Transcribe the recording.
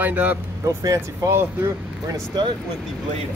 Wind up, no fancy follow through. We're gonna start with the blade.